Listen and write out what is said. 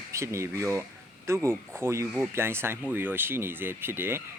ဖြစ်နေပြီးတော့သူ့ကိုခေါ်ယူဖို့ပြိုင်ဆိုင်မှုတွေတော့ရှိနေသေးဖြစ်တယ်။